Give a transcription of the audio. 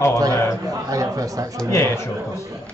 Oh, I get first action. Yeah, sure, of course.